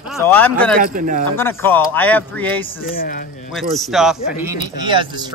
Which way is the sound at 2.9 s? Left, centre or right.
Left.